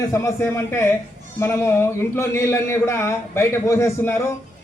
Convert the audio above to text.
సమస్య ఏమంటే మనము ఇంట్లో నీళ్ళన్నీ కూడా బయట పోసేస్తున్నారు.